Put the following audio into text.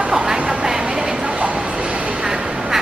ของร้านกาแฟไม่ได้เป็นเจ้าของหนังสือสิคะหาก